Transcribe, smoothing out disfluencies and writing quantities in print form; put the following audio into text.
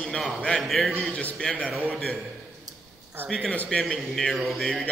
Nah, that Nair, he just spam that all day. Speaking of spamming Nair all day, we got.